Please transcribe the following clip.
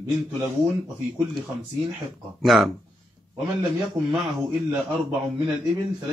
بنت لبون، وفي كل 50 حقة. نعم. ومن لم يكن معه إلا 4 من الإبل.